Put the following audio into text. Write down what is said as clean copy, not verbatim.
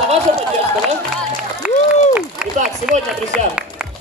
Ваша поддержка, да? Итак, сегодня, друзья,